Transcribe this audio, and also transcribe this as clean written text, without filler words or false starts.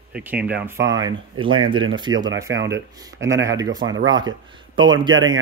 It came down fine. It landed in a field and I found it. And then I had to go find the rocket. But what I'm getting